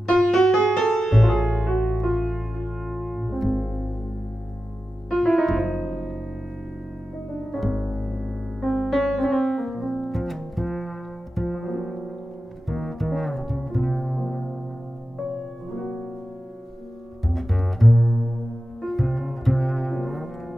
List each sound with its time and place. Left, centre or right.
0.0 s music: centre
1.3 s music: centre
1.7 s music: centre
5.1 s music: centre
7.5 s music: centre
12.6 s double bass: centre
17.3 s double bass: centre